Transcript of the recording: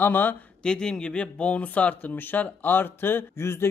Ama dediğim gibi bonusu arttırmışlar. Artı %100.